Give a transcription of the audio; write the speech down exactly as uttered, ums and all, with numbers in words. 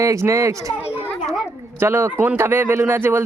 Next next, চলো, কোন কাপে বেলুন আছে বল।